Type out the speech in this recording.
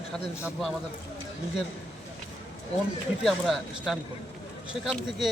স্বাধীন সার্ব আমাদের নিজের ওন ফিটে আমরা স্ট্যান্ড করি। সেখান থেকে।